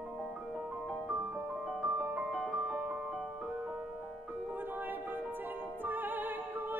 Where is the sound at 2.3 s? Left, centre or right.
Centre.